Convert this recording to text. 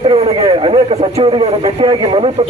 ಅನೇಕ ಸಚಿವರಿಗೆ ಅವರು ಭೇಟಿಯಾಗಿ ಮನವಿ.